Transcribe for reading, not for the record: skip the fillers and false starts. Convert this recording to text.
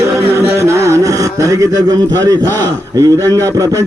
తరిగిత గుం తరిత. ఈ విధంగా ప్రపంచ.